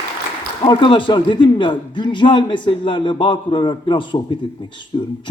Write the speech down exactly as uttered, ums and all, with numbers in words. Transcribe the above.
Arkadaşlar dedim ya, güncel meselelerle bağ kurarak biraz sohbet etmek istiyorum.